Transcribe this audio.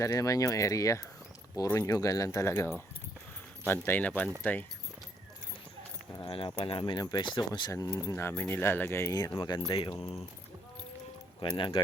Rin naman yung area. Puro nyugan lang talaga oh. Pantay na pantay. Hanapan namin ng pwesto kung saan namin nilalagay maganda yung.